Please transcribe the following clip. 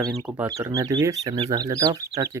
В інкубатор не дивився, не заглядав, так як.